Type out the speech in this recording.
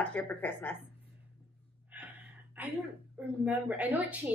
Last year for Christmas? I don't remember. I know it changed.